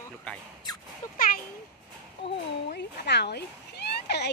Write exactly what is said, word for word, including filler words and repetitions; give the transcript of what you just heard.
លូកដៃ លូកដៃអូយបាត់ហើយធ្វើអី។